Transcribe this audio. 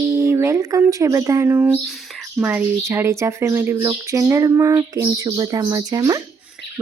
Welcome છે બધાનું મારી જાડેજા ફેમિલી બ્લોગ ચેનલમાં. કેમ છો બધા, મજામાં?